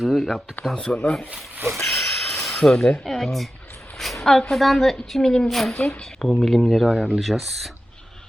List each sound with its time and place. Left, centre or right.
0.0 s speech: centre
0.6 s speech: left
1.7 s a woman's voice: centre
5.7 s speech: left
6.1 s a woman's voice: centre